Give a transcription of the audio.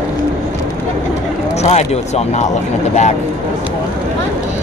Try to do it so I'm not looking at the back.